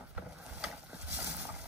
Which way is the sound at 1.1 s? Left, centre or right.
Right.